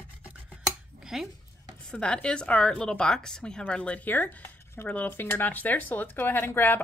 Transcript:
Okay, so that is our little box. We have our lid here. We have our little finger notch there. So let's go ahead and grab